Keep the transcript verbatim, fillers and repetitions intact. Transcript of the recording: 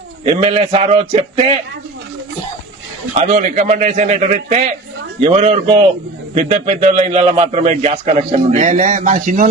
MLA సారో చెప్తే, అదో recommendation letter ఇస్తే ఎవరెవరికో పెద్ద పెద్ద ఇళ్లలో మాత్రమే గ్యాస్ కనెక్షన్ ఉంది. మన చిన్న.